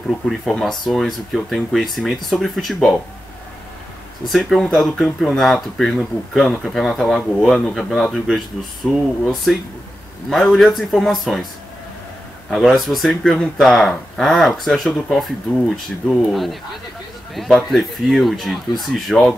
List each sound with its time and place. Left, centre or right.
0.3 s speech: centre
4.3 s speech: centre
12.4 s a man's voice: centre